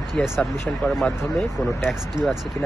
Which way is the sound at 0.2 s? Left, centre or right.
Centre.